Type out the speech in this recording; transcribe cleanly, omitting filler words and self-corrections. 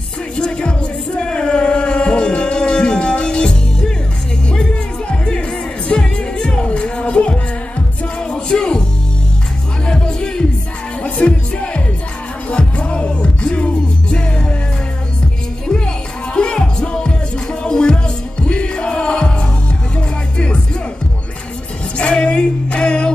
Check out what it says. Yeah, we dance like this. Bring it here. What? Told you I never leave until the day I hold you down. What up? What up? Long as you roll with us, we are. They go like this. Look. A L.